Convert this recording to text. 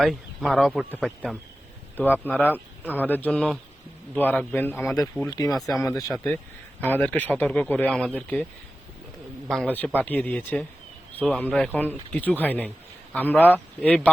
মারাও পড়তে পারতাম। তো আপনারা আমাদের জন্য দোয়া রাখবেন। আমাদের ফুল টিম আছে আমাদের সাথে, আমাদেরকে সতর্ক করে আমাদেরকে বাংলাদেশে পাঠিয়ে দিয়েছে। সো আমরা এখন কিছু খাই নাই, আমরা এই।